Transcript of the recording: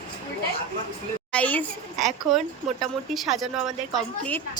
Guys, এখন মোটামুটি সাজানো আমাদের কমপ্লিট।